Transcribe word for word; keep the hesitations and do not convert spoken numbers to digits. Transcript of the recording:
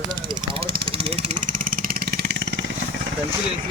Cover వేసి pencil వేసి.